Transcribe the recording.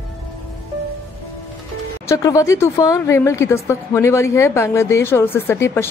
चक्रवाती तूफान रेमल की दस्तक होने वाली है। बांग्लादेश और उसे सटे